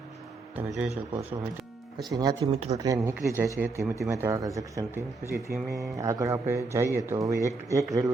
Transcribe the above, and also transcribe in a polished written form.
તમે જોઈ શકો છો મિત્રો. પછી ત્યાંથી મિત્રો ટ્રેન નીકળી જાય છે ધીમે ધીમે તળાજા જંકશનથી. પછી ધીમે આગળ આપણે જઈએ તો હવે એક એક રેલવે.